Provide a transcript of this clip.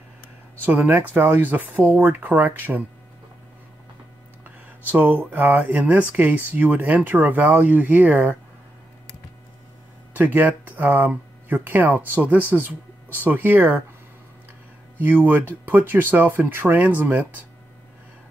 So the next value is the forward correction. So in this case, you would enter a value here to get your count. So here you would put yourself in transmit.